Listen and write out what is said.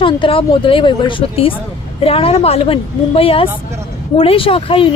शांतराव मोदळे, वयवर्ष 30, राहणार मालवण, मुंबई यास गुन्हे शाखा.